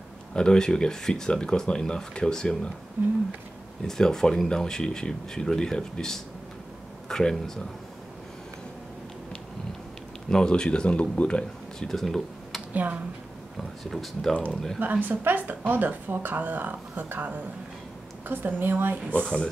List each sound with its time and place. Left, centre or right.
0.3 s speech: centre
3.0 s speech: right
3.8 s speech: centre
10.3 s speech: centre
11.9 s a sound: centre
12.7 s speech: right
13.6 s speech: centre
14.8 s speech: right
19.2 s speech: centre